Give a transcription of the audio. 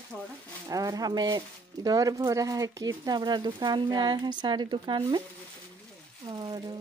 और हमें गर्व हो रहा है कि इतना बड़ा दुकान में आए हैं, साड़ी दुकान में। और।